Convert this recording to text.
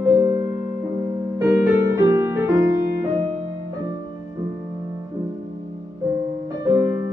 (no speech)